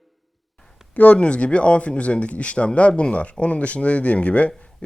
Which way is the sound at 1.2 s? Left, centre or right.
Left.